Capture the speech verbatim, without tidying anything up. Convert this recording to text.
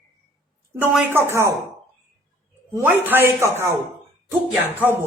นอยก็เข้า หวยไทยก็เข้า ทุกอย่างเข้าหมด